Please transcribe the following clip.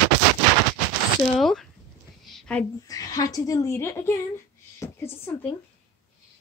So I had to delete it again because it's something.